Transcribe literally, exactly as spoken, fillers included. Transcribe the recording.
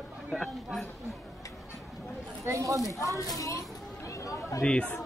This.